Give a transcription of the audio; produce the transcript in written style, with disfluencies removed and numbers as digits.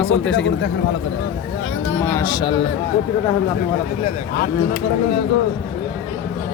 চলতেছে কিন্তু। দেখেন ভালো করে। মাশাআল্লাহ। প্রতিটা দেখেন আপনি ভালো করে।